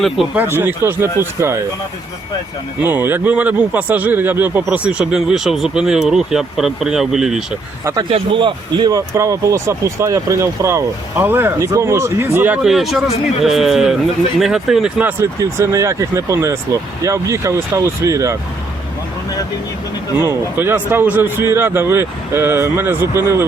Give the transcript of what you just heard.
По-перше, Ніхто ж не пускає. Переконатись в безпеці, а не Ну, якби в мене був пасажир, я б його попросив, щоб він вийшов, зупинив рух, я б прийняв би лівіше. А так як була ліва, права полоса пуста, я прийняв право. Але Нікому ж є ніякої забороняюча розмітка суцільна. Негативних наслідків це ніяких не понесло. Я об'їхав і став у свій ряд. Вам про негатив ніхто не казав. Ну, то я став уже в свій ряд, а ви мене зупинили.